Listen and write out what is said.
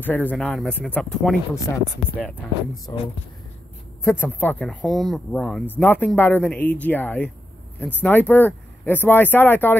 Traders Anonymous, and it's up 20% since that time. So, hit some fucking home runs. Nothing better than AGI. And Sniper, that's why I said I thought.